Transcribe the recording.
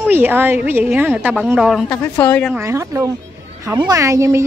Quý vị ơi, quý vị người ta bận đồ người ta phải phơi ra ngoài hết luôn. Không có ai như.